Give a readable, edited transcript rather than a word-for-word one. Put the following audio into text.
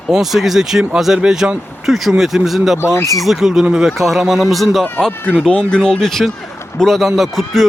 18 Ekim Azerbaycan Türk Cumhuriyetimizin de bağımsızlık yıldönümü ve kahramanımızın da ad günü, doğum günü olduğu için buradan da kutluyorum.